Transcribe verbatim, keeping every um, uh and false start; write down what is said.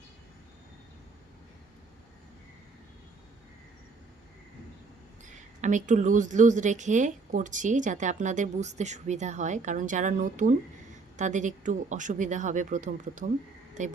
আমি একটু loose loose রেখে করছি যাতে আপনাদের বুঝতে সুবিধা হয়, কারণ যারা নতুন তাদের একটু অসুবিধা হবে প্রথম প্রথম, তাই।